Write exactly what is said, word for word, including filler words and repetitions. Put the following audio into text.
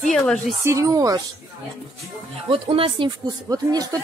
Тело же, Сереж. Вот у нас с ним вкус. Вот мне что.